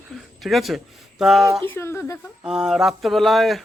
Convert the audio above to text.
ঠিক আছে। তা কি সুন্দর দেখো। রাত্রেবেলায়।